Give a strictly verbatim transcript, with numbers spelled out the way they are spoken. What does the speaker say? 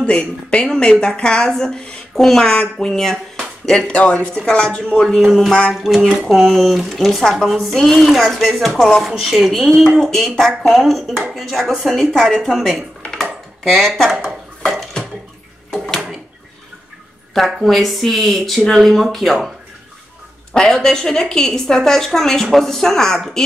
Dele, bem no meio da casa, com uma aguinha. Ele, ó, ele fica lá de molhinho numa aguinha com um sabãozinho, às vezes eu coloco um cheirinho e tá com um pouquinho de água sanitária também. Quieta. Tá com esse tira-limo aqui, ó. Aí eu deixo ele aqui, estrategicamente posicionado. E